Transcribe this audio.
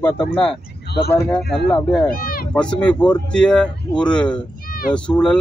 பார்த்தோம்னா இதை பாருங்க, நல்லா அப்படியே பசுமை போர்த்திய ஒரு சூழல்.